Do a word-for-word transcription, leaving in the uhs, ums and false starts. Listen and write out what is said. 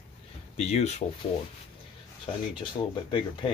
be useful for. So I need just a little bit bigger pan.